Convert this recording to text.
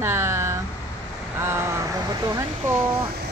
Na bobotohan ko.